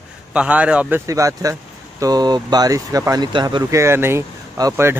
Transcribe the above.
पहाड़ है, ऑब्वियस सी बात है, तो बारिश का पानी तो यहाँ पर रुकेगा नहीं। और ऊपर।